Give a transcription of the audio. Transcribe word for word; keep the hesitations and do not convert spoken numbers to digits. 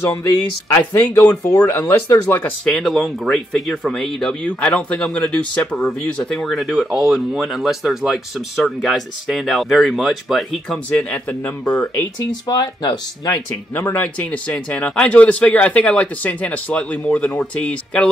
On these. I think going forward, unless there's like a standalone great figure from A E W, I don't think I'm going to do separate reviews. I think we're going to do it all in one, unless there's like some certain guys that stand out very much. But he comes in at the number eighteen spot. No, nineteen. Number nineteen is Santana. I enjoy this figure. I think I like the Santana slightly more than Ortiz. Got a